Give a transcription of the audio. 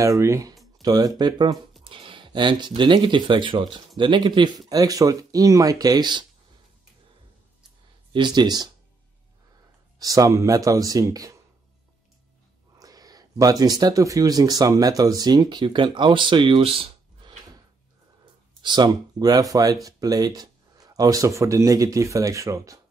Toilet paper. And the negative electrode. The negative electrode in my case is this, some metal zinc. But instead of using some metal zinc, you can also use some graphite plate also for the negative electrode.